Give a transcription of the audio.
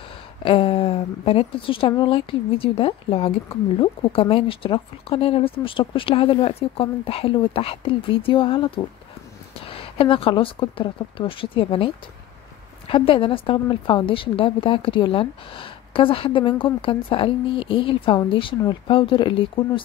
بنات متنسوش تعملوا like للفيديو ده لو عجبكم ال look، وكمان اشتراك في القناة لو لسه ما اشتركتوش لحد دلوقتي، و comment حلو تحت الفيديو على طول. هنا خلاص كنت رطبت بشرتي يا بنات. هبدأ ان أنا استخدم ال foundation ده بتاع كريولان. كذا حد منكم كان سألني إيه ال foundation وال powder اللي يكونوا.